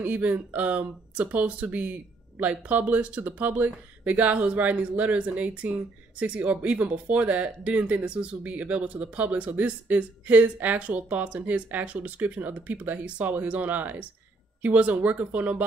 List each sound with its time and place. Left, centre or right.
0.0 s speech: right